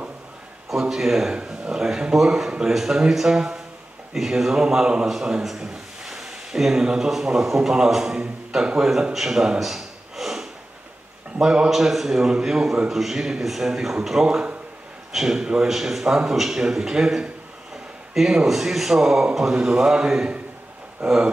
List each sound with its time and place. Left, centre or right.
0.7 s a man's voice: centre
6.0 s a sound: centre
7.1 s a man's voice: centre
9.1 s a sound: centre
11.4 s a man's voice: centre
11.7 s a man's voice: centre